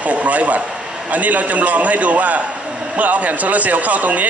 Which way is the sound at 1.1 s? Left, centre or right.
Right.